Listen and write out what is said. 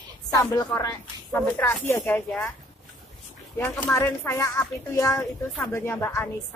Sambal korek, sambal terasi ya guys ya. Yang kemarin saya up itu ya, itu sambalnya Mbak Anissa.